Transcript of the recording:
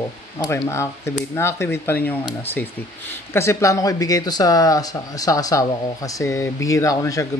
Okay, ma-activate. Na-activate pa rin yung safety. Kasi plano ko ibigay ito sa asawa ko kasi bihira ko na siya.